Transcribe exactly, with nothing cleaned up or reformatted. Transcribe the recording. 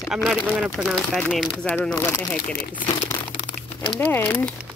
I'm not even gonna pronounce that name because I don't know what the heck it is. And then